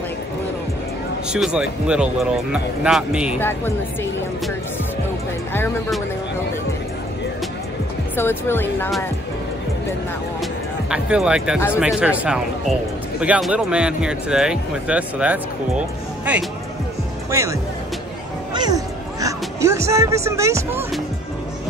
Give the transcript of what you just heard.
Like little. She was like little, little, not me. Back when the stadium first opened. I remember when they were building it. So it's really not been that long ago. I feel like that just makes her sound old. We got little man here today with us, so that's cool. Hey, Waylon. Waylon, you excited for some baseball?